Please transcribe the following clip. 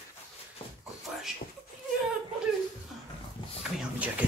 Quick flash. Yeah, will do. Come here, let me check it.